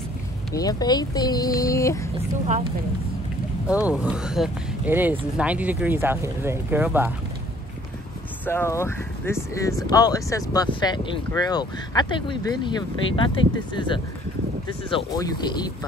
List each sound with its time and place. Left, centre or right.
0.6 s speech: centre
2.1 s a woman's voice: centre
3.6 s speech: centre
8.5 s speech: centre